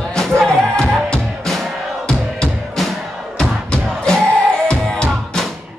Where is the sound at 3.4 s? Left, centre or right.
Centre.